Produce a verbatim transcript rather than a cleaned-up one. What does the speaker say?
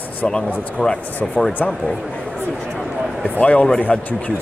so long as it's correct. So for example, if I already had two cubes